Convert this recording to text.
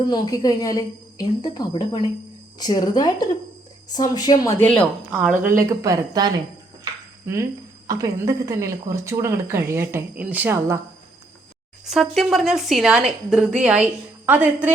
നോക്കിക്കഴിഞ്ഞാൽ എന്തപ്പോൾ അവിടെ പണി? ചെറുതായിട്ടൊരു സംശയം മതിയല്ലോ ആളുകളിലേക്ക് പരത്താനേ. അപ്പം എന്തൊക്കെ തന്നെയല്ലേ, കുറച്ചുകൂടെ അങ്ങോട്ട് കഴിയട്ടെ ഇൻഷാ അല്ലാ. സത്യം പറഞ്ഞാൽ സിനാനെ ധൃതിയായി. അതെത്ര.